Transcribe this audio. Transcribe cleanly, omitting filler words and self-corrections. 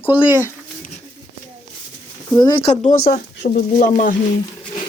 Коли велика доза, щоб була магнію.